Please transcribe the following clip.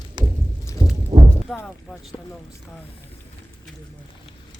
Да, бачите, нову ставити.